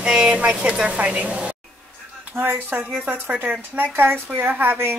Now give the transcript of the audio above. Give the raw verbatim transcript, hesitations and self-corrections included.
And my kids are fighting. Alright, so here's what's for dinner tonight, guys. We are having